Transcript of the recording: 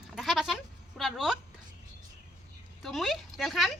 দেখাই পাচ্ছেন পুরা রোদ। তো মুই তেলখান।